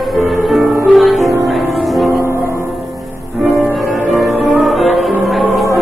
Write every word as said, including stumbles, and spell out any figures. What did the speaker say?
The body of Christ given for you. The body of Christ.